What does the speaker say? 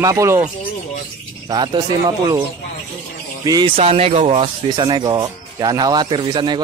150. 150. Bisa nego bos, bisa nego. Jangan khawatir, bisa nego.